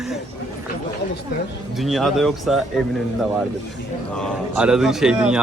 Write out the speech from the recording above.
Dünyada yoksa Eminönü'nde vardır. Aradığın şey dünya.